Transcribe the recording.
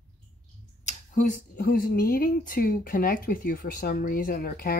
Who's needing to connect with you for some reason. They're carrying